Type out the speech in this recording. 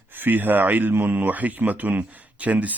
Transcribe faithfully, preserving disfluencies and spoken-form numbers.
Fiha ilmun ve hikmetun, kendisi.